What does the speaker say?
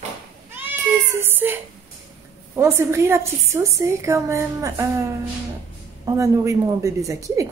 Qu'est-ce que c'est? On s'est pris la petite sauce quand même. On a nourri mon bébé Zaki, il est